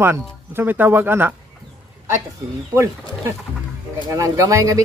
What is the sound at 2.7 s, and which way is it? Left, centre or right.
Speech, right.